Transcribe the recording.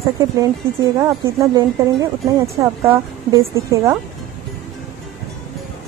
सके ब्लेंड कीजिएगा। आप जितना ब्लेंड करेंगे उतना ही अच्छा आपका बेस दिखेगा।